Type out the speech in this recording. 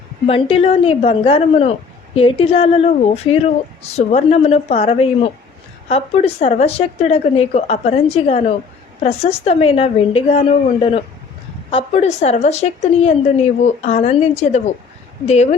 మంటిలో నీ బంగారమును, ఏటిరాలలో ఓఫీరు సువర్ణమును పారవేయుము. అప్పుడు సర్వశక్తుడగు నీకు అపరంజిగాను ప్రశస్తమైన వెండిగాను ఉండును. అప్పుడు సర్వశక్తుని యందు నీవు ఆనందించెదవు. దేవుని.